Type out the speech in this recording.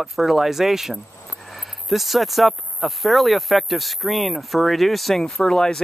Fertilization. This sets up a fairly effective screen for reducing fertilization.